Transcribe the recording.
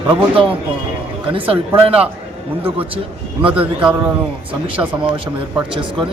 ప్రభుత్వం కనీసం ఇప్పుడైనా ముందుకొచ్చి ఉన్నతాధికారులను సమీక్షా సమావేశం ఏర్పాటు చేసుకొని.